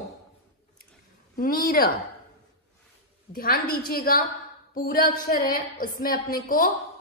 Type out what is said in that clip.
नीर। ध्यान दीजिएगा, पूरा अक्षर है उसमें अपने को।